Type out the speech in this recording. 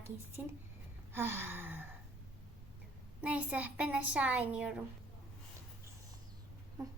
Gitsin. Neyse, ben aşağı iniyorum.